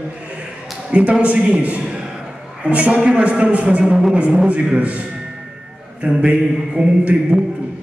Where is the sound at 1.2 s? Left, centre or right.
Right.